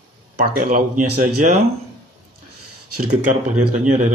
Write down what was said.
Pakai lauknya saja. Sedikit karbohidratnya dari